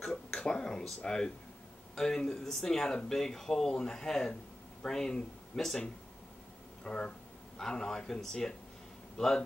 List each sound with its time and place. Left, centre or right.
0.1 s a sound: centre
2.0 s speech: centre
6.8 s speech: left